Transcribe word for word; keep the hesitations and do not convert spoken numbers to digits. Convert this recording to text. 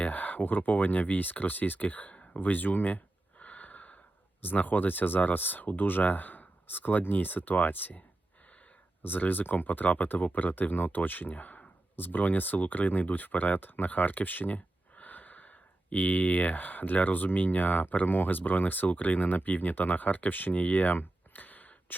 Угруповання військ російських в Ізюмі знаходиться зараз у дуже складній ситуації з ризиком потрапити в оперативне оточення. Збройні сили України йдуть вперед на Харківщині. І для розуміння перемоги Збройних сил України на півдні та на Харківщині є.